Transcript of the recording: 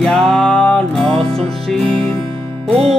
Stjerna som skin. Og.